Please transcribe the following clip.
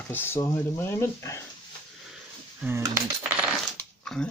Aside a moment, and